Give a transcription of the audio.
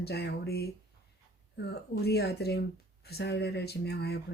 자여 우리 아들인 브살렐을 지명하여.